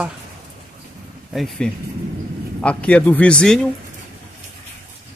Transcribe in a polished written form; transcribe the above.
Enfim. Aqui é do vizinho.